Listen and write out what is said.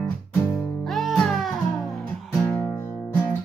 Ah.